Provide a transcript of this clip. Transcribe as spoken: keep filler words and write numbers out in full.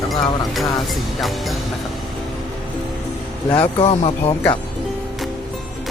ราวหลังคาสีดำด้านนะครับ แล้วก็มาพร้อมกับ